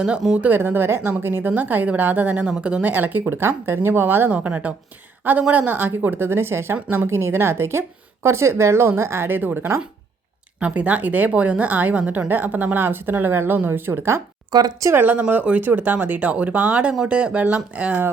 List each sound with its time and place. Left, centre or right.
0.5 s a woman's voice: right
2.4 s a woman's voice: right
2.8 s a woman's voice: right
3.2 s a woman's voice: right
4.3 s a woman's voice: right
9.3 s a woman's voice: right
14.9 s a woman's voice: right